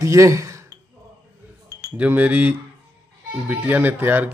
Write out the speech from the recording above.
ये जो मेरी बिटिया ने तैयार।